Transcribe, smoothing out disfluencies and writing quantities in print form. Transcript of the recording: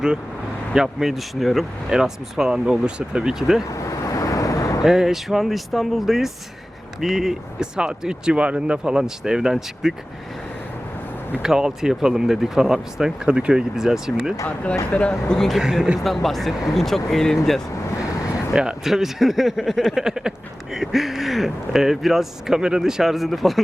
Yapmayı düşünüyorum. Erasmus falan da olursa tabii ki de. Şu anda İstanbul'dayız. Bir saat 3 civarında falan işte evden çıktık. Bir kahvaltı yapalım dedik falan fistan. Kadıköy'e gideceğiz şimdi. Arkadaşlara bugünkü planımızdan bahset. Bugün çok eğleneceğiz. Ya tabii canım. Biraz kameranın şarjını falan.